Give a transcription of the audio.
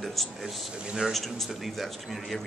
I mean, there are students that leave that community every